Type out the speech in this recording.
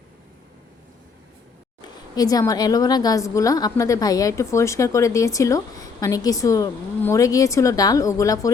এই যে আমার অ্যালোভেরা গাছগুলো আপনাদের ভাইয়া একটু পরিষ্কার করে দিয়েছিল, মানে কিছু মরে গিয়েছিল ডাল, ওগুলা।